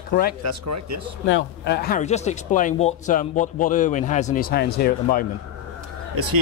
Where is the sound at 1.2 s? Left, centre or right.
Left.